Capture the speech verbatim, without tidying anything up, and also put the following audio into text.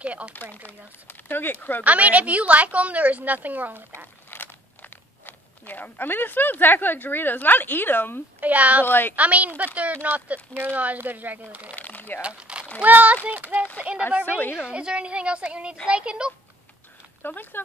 Get off-brand Doritos. Don't get Kroger. brand. I mean, If you like them, there is nothing wrong with that. Yeah. I mean, they smell exactly like Doritos. Not eat them. Yeah. But like, I mean, but they're not the, they're not as good as regular Doritos. Yeah. I mean, well, I think that's the end of our video. Is there anything else that you need to say, Kendall? Don't think so.